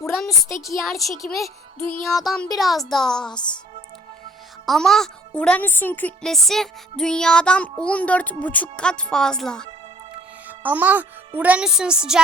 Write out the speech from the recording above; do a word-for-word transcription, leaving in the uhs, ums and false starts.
Uranüs'teki yer çekimi Dünya'dan biraz daha az. Ama Uranüs'ün kütlesi Dünya'dan on dört buçuk kat fazla. Ama Uranüs'ün sıcak